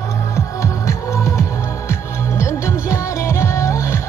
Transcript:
눈동자 아래로.